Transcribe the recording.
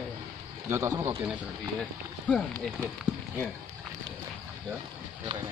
Jotos kok kene berarti ya. Bang, ya. Ya.